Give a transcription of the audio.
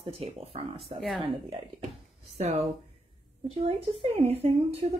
The table from us. That's kind of the idea. So would you like to say anything to the